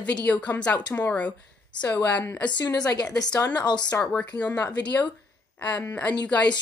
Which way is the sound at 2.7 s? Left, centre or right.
Left.